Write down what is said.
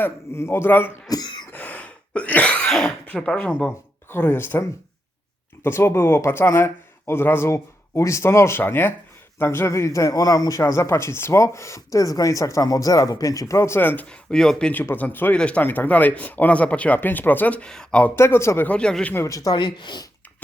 Od razu. Przepraszam, bo chory jestem. To cło było opłacane od razu u listonosza, nie? Także ona musiała zapłacić cło, to jest w granicach tam od 0 do 5% i od 5% co ileś tam i tak dalej. Ona zapłaciła 5%, a od tego, co wychodzi, jak żeśmy wyczytali,